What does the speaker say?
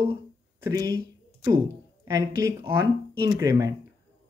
3, 2 and click on increment.